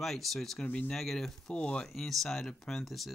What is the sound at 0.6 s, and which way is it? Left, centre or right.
Speech, left.